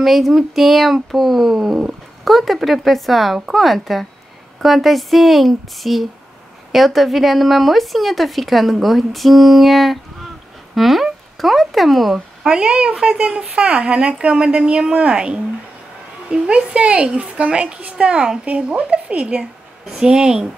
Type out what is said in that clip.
Mesmo tempo. Conta pro pessoal, conta. Conta, gente. Eu tô virando uma mocinha, tô ficando gordinha. Conta, amor. Olha eu fazendo farra na cama da minha mãe. E vocês, como é que estão? Pergunta, filha. Gente.